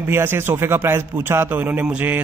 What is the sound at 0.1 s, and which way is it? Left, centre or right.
A man's voice, right.